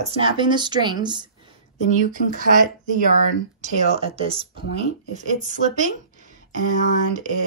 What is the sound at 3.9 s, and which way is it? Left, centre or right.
Speech, right.